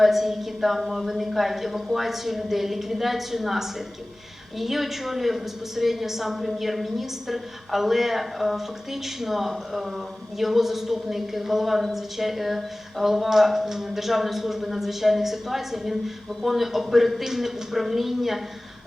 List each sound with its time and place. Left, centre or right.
0.0 s a woman's voice: centre